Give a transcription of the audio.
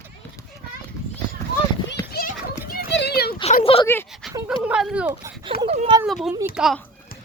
한국말로 뭡니까?